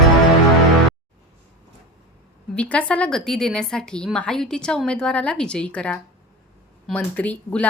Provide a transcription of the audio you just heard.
विकासाला गती देण्यासाठी महायुतीच्या उमेदवाराला विजयी करा. मंत्री गुलाब.